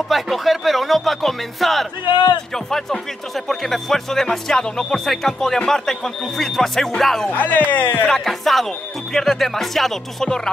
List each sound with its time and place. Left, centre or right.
0.1 s speech: centre
7.2 s speech: left
8.1 s speech: centre